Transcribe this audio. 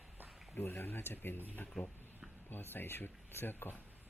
ดูแล้วน่าจะเป็นนักรบเพราะใส่ชุดเสื้อเกราะ